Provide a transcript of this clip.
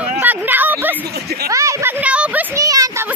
Pag naubos niyo yan, tapos.